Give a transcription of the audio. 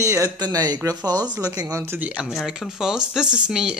At the Niagara Falls, looking onto the American Falls. This is me.